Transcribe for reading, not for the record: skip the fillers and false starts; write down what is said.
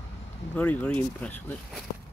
I'm very, very impressed with it.